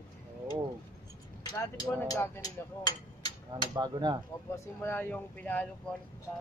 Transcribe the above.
Oo. Dati po nagkaganin ako. Ah, nagbago na. Opo, simula yung pinalo po.